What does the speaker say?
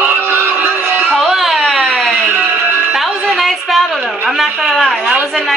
Poland. That was a nice battle though. I'm not gonna lie. That was a nice.